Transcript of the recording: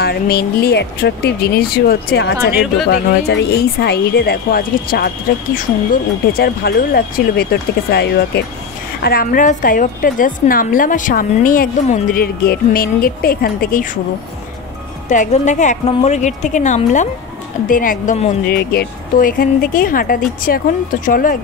আর mainly attractive জিনিস হচ্ছে আচারের দোকান হয়েছে। আর এই সাইডে দেখো আজকে চাঁদটা কি সুন্দর উঠেছে, আর ভালোও লাগছিল ভেতর থেকে স্কাইওয়াকের। আর আমরা স্কাইওয়াকটা জাস্ট নামলাম, আর সামনেই একদম মন্দিরের গেট, মেন গেটটা এখান থেকেই শুরু। তো একদম দেখো 1 নম্বরের গেট থেকে নামলাম, দেন একদম মন্দিরের গেট। তো এখান থেকেই হাঁটা দিচ্ছে এখন। তো চলো।